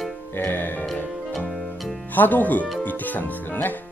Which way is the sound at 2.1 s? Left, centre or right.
Left.